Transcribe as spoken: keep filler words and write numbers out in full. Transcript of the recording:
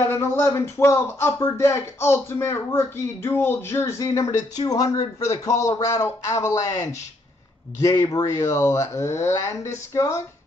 Got an eleven twelve Upper Deck Ultimate Rookie Dual Jersey number to two hundred for the Colorado Avalanche, Gabriel Landeskog.